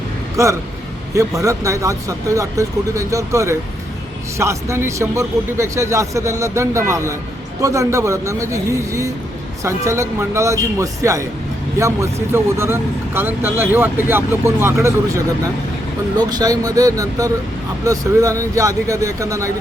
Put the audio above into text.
कर हे भरत नाहीत. आज 27-28 कोटी त्यांच्यावर कर आहे. शासनाने 100 कोटीपेक्षा जास्त त्यांना दंड मारला आहे, तो दंड भरत नाही. म्हणजे ही जी संचालक मंडळाची मस्ती आहे, या मस्तीचं उदाहरण, कारण त्यांना हे वाटतं की आपलं कोण वाकडं करू शकत नाही. पण लोकशाहीमध्ये नंतर आपलं संविधानाने जे अधिकार आहे, एखादा नागरिक.